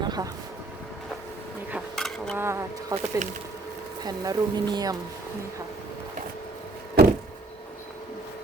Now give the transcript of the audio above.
นะคะ นี่ค่ะ เพราะว่าเขาจะเป็น แผ่นอลูมิเนียมนี่ค่ะ